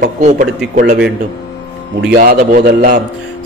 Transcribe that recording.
பக்குவப்படுத்திக் கொள்ள வேண்டும். முடியாத போதெல்லாம்.